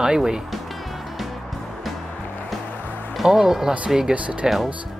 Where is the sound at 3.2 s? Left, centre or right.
Centre.